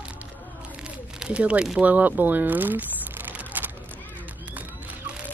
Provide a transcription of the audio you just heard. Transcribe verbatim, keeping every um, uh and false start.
You could like blow up balloons.